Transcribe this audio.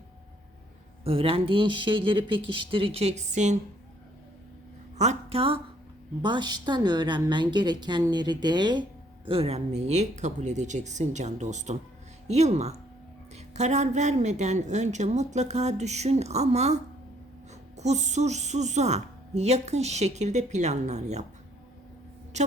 Öğrendiğin şeyleri pekiştireceksin. Hatta baştan öğrenmen gerekenleri de öğrenmeyi kabul edeceksin can dostum. Yılma. Karar vermeden önce mutlaka düşün ama kusursuza yakın şekilde planlar yap.